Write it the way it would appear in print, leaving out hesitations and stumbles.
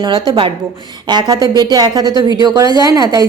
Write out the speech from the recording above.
নোড়াতে বাটবো। এক হাতে বেটে এক হাতে তো ভিডিও করা যায় না, তাই।